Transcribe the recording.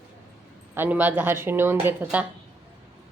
आणि माझा हर्षू नेऊन देत होता.